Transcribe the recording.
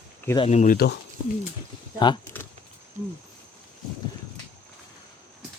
Kita nimo dito? Ha? Mm.